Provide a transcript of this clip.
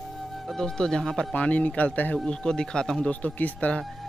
तो दोस्तों जहाँ पर पानी निकलता है उसको दिखाता हूँ दोस्तों किस तरह।